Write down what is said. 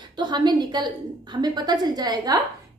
तो हमें पता चल जाएगा।